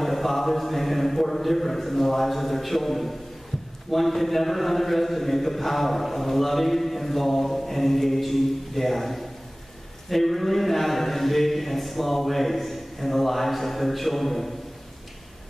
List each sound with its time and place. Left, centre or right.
0.0 s a man's voice: centre